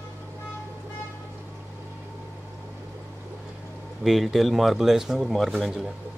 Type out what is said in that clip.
Well tell marble है इसमें और मार्बल एंजल है।